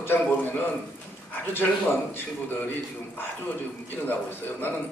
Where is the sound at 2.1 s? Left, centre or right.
Left.